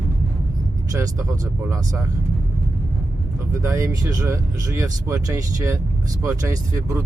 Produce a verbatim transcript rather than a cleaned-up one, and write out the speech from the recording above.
i często chodzę po lasach, to wydaje mi się, że żyję w społeczeństwie, w społeczeństwie brudnym.